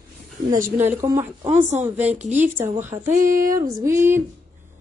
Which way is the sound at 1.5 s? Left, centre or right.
Right.